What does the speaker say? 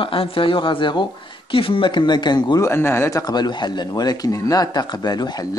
Inférieur à 0. كيف ما كنا كنقولوا انها لا تقبل حلا، ولكن هنا تقبل حلا.